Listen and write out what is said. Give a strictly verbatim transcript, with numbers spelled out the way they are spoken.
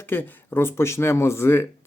Розпочнемо з